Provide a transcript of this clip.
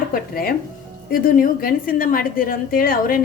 ಕೊಟ್ಟರೆ ಇದು ನೀವು ಗೆಣಸಿಂದ ಮಾಡಿದ್ದೀರ ಅಂತೇಳಿ ಅವರೇ.